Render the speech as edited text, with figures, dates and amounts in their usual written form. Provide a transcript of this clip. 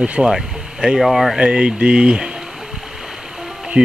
Looks like ARADQUIN.